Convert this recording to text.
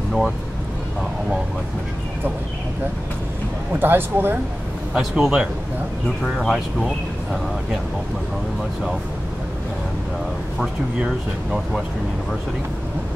North along Lake Michigan. The lake, okay. Went to high school there? High school there. Yeah. New Trier High School. Again, both my brother and myself. And first 2 years at Northwestern University.